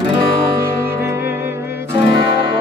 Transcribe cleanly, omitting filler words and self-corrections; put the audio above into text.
고기를.